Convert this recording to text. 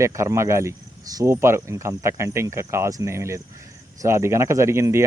కర్మగాలి super, ఇంకంతకంటే ఇంకా కావాల్సింది ఏమీ లేదు. సో అది గనక జరిగింది.